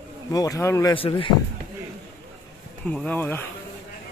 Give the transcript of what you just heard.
মই কথা ওলাই আছে বে, মজা মজা।